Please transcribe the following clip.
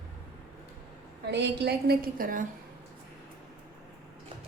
आणि एक लाईक नक्की करा.